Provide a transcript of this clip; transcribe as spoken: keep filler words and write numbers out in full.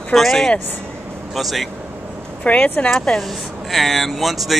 Bus eight. Piraeus. Bus eight. Piraeus and Athens. And once they